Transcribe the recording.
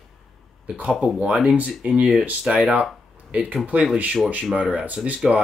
the copper windings in your stator, it completely shorts your motor out. So this guy